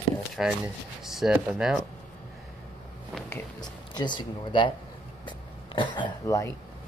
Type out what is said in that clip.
Now trying to serve them out. Okay, just ignore that light.